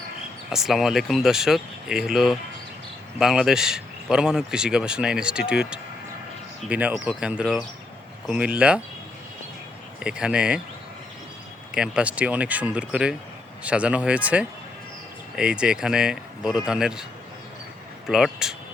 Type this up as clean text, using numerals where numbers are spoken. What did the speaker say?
আসসালামু আলাইকুম দর্শক, এই হলো বাংলাদেশ পরমাণু কৃষি গবেষণা ইনস্টিটিউট বিনা উপকেন্দ্র কুমিল্লা। এখানে ক্যাম্পাসটি অনেক সুন্দর করে সাজানো হয়েছে। এই যে এখানে বোরো ধানের প্লট।